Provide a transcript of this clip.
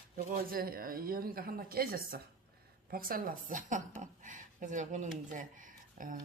요거 이제 이어링가 하나 깨졌어. 박살났어. 그래서 요거는 이제.